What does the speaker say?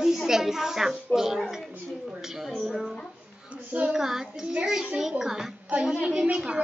Say something. Okay. We got this, we got this, we got.